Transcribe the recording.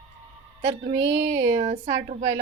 तर तुम्ही 60 रुपयाला.